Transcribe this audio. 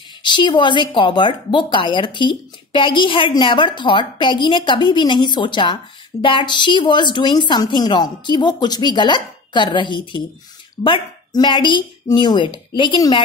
She was a coward, वो कायर थी। Peggy had never thought, Peggy ने कभी भी नहीं सोचा, that she was doing something wrong, कि वो कुछ भी गलत कर रही थी। But Maddie knew it, लेकिन।